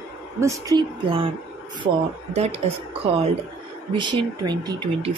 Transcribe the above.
Mystery plan for that is called Vision 2025.